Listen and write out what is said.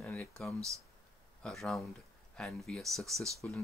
And it comes around and we are successful in.